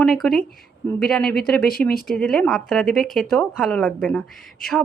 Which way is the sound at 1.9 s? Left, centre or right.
Left.